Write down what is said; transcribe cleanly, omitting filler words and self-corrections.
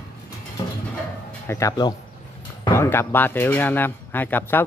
Hai cặp luôn. Mỗi cặp 3 triệu nha anh em, hai cặp 6.